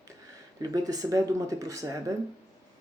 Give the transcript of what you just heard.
Любити себе, думати про себе.